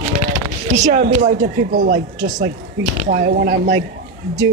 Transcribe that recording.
You shouldn't be like to people, like, just like be quiet when I'm like do.